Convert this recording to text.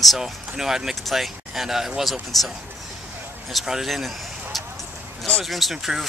So I knew I had to make the play, and it was open, so I just brought it in. And there's always room to improve.